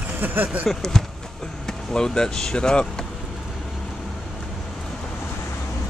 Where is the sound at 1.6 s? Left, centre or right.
Centre.